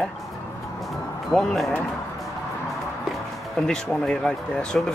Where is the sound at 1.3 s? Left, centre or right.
Centre.